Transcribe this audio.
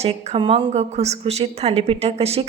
खमंग खुसखुशीत थालीपीठं कशी.